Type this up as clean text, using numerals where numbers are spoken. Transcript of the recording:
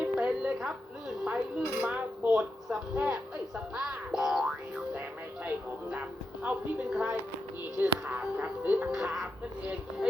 เป็นเลยครับ ลื่นไปลื่นมาหมดสภาพเอ้ยสภาพ แต่ไม่ใช่ผมครับ เอาพี่เป็นใคร พี่ชื่อขาบครับ หรือตะขาบนั่นเองไอ้